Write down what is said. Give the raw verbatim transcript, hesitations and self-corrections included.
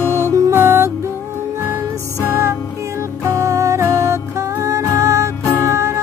Magdungan sa il kara kara kara.